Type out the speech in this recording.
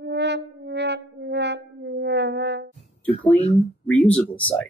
To clean, reusable sites.